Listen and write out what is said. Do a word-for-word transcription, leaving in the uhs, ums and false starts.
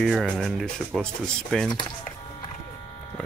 Here, and then they're supposed to spin.